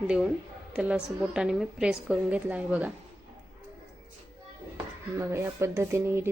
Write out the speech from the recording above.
देऊन त्याला असं बोटाने मी प्रेस करून घेतलं आहे. बघा बघा, या पद्धतीने ही.